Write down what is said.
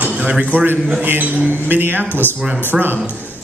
I recorded in Minneapolis, where I'm from.